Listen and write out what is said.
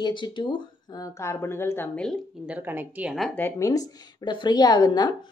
CH2 കാർബണുകൾ തമ്മിൽ Inter connect ചെയ്യാണ്. That means ഇവിടെ ഫ്രീ ആകുന്ന